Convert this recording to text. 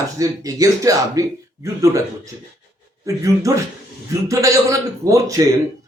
এগেনস্টে আপনি যুদ্ধটা করছেন। তো যুদ্ধটা যখন আপনি করছেন,